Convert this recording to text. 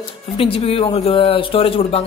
15 GB உங்களுக்கு storage கொடுப்பாங்க.